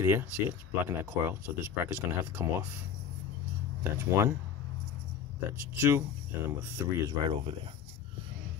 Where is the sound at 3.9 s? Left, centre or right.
Centre.